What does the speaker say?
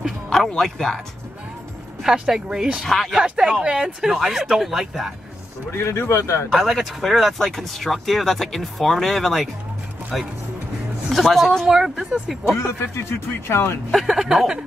I don't like that. Hashtag rage. Yeah, no. Hashtag rant. No, I just don't like that. So what are you going to do about that? I like a Twitter that's constructive, that's informative and pleasant. Just follow more business people. Do the 52 tweet challenge. No.